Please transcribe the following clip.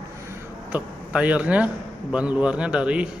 Untuk tayarnya, ban luarnya dari